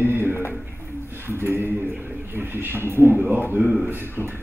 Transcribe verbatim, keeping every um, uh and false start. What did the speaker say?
euh, soudé, euh, qui réfléchit beaucoup en dehors de ses préoccupations.